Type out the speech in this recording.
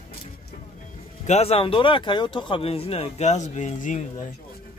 Газам дора ка ё тоқа бензин? Газ, бензин.